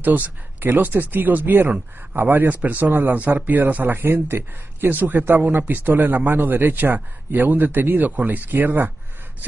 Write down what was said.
Que los testigos vieron a varias personas lanzar piedras a la gente, quien sujetaba una pistola en la mano derecha y a un detenido con la izquierda.